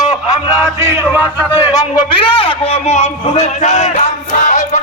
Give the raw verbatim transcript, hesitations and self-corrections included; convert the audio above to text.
আমরা আছি তোমার সাথে। বঙ্গবীরের আগমন। শুভেচ্ছায়।